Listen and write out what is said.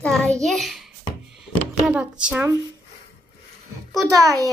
Daha iyi. Buna bakacağım. Bu daha iyi.